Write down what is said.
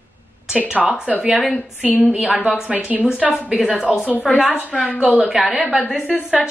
TikTok. So if you haven't seen the unbox my Temu stuff, because that's also for Batch, go look at it. But this is such